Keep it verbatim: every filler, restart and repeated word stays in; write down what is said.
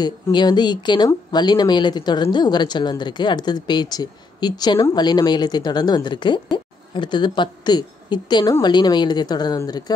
இங்கே வந்து இக்கெனும் வல்லின மெய்யெழுத்தை தொடர்ந்து உகரச்சொல் வந்திருக்கு. அடுத்தது பேச்சு, இச்செனும் வல்லின மெய்யெழுத்தை தொடர்ந்து வந்திருக்கு. அடுத்தது பத்து, இத்தெனும் வல்லின மெய்யெழுத்தை தொடர்ந்து வந்திருக்கு.